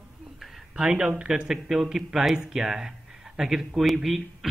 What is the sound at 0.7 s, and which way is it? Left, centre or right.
Speech, centre.